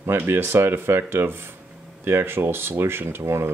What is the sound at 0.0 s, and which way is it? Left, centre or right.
Speech, right.